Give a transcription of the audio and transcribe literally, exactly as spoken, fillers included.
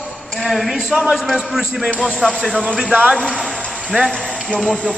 É, vim só mais ou menos por cima aí mostrar pra vocês a novidade, né? Que eu mostrei.